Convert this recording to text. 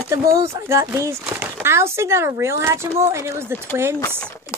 Collectibles. I got these. Allison got a real Hatchimal, and it was the twins.